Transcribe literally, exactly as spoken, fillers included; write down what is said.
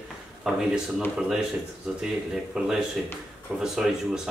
Familjes së Ndon Përlleshit, zoti Lek Përlleshi, profesor i gjuhës.